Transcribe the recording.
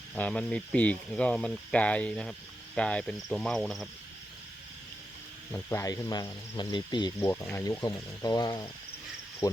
มันมีปีกแล้วก็มันกลายนะครับ กลายเป็นตัวเม่านะครับ มันกลายขึ้นมานะมันมีปีกบวกกับอายุเข้ามานะเพราะว่า